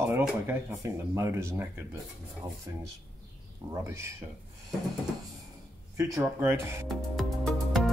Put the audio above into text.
Started off okay. I think the motor's knackered, but the whole thing's rubbish. So future upgrade.